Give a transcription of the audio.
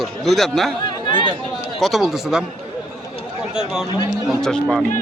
দুই দাঁত না? কত বলতেছে দাম? 50-52।